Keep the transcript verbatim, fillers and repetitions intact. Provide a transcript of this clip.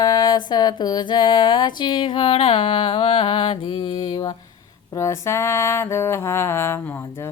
वास तुझाची घडावा देवा, प्रसाद हा मज.